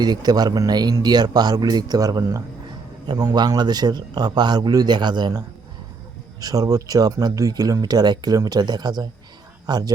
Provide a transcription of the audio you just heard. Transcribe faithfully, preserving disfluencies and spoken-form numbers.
দেখতে পারবেন না, ইন্ডিয়ার পাহাড়গুলি দেখতে পারবেন না এবং বাংলাদেশের পাহাড়গুলিও দেখা যায় না। সর্বোচ্চ আপনার দুই কিলোমিটার, এক কিলোমিটার দেখা যায়। আর।